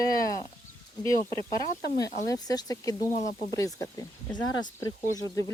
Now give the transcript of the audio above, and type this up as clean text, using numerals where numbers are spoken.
Біопрепаратами, але все ж таки думала побризгати. І зараз приходжу, дивлюся.